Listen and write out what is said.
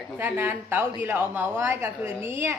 ฉะนั้นเตาที่เราเอามาไหว้ก็คือนี้